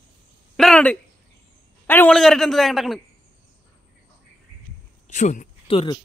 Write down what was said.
ഇടാണ്ട് അതിന് മോള് കയറിയിട്ട് എന്ത് തേങ്ങ ഉണ്ടാക്കണ്? എന്തൊരു.